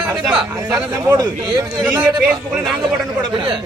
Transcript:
அரசாங்கம் தான் போடுது. நீங்க பேஸ்புக்ல நாங்க போடணும் போடக்கூடாது.